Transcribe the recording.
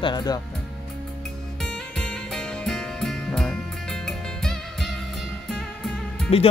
Thể là được. Đấy. Bình thường.